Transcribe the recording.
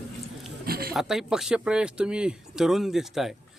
आता ही पक्षप्रवेश, तुम्ही तरुण दिसताय.